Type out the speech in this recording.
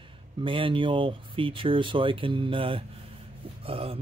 Manual feature so I can